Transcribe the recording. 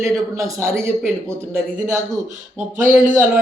వెళ్ళేటప్పుడు నాకు సారీ చెప్పి వెళ్ళిపోతుంటారు. ఇది నాకు 30 ఏళ్ళుగా అలవాటు.